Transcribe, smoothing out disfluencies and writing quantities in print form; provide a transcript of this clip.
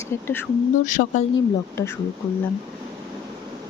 একটা সুন্দর সকাল নিয়ে ব্লগটা শুরু করলাম।